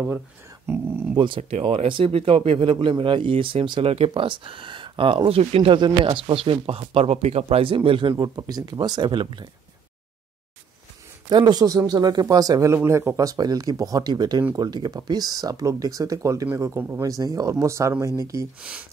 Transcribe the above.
बोल सकते हैं। और ऐसे ब्रीड का पपी अवेलेबल है मेरा ये सेम सेलर के पास। ऑलमोस्ट 15,000 में आसपास में पर पपी का प्राइस है। Male female both puppies इनके पास अवेलेबल है। Then दोस्तों सेम सेलर के पास अवेलेबल है कोका स्पाइडल की बहुत ही बेहतरीन क्वालिटी के पपीस। आप लोग देख सकते हैं क्वालिटी में कोई कॉम्प्रोमाइज़ नहीं है। ऑलमोस्ट 4 महीने की।